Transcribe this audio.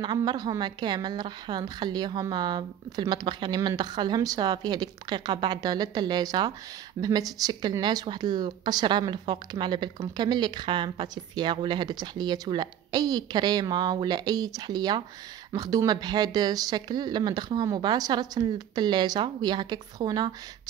نعمرهم كامل، راح نخليهم في المطبخ، يعني ما ندخلهمش في هذيك الدقيقة بعد للثلاجه باه ما تتشكلناش واحد القشرة من الفوق. كما على بالكم كامل les crèmes pâtissières ولا هذا تحليات ولا اي كريمة ولا اي تحلية مخدومة بهذا الشكل، لما ندخلوها مباشرة للثلاجه وهي هكاك سخونة.